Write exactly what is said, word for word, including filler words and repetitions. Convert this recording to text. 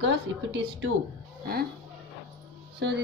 Because if it is two, eh, so.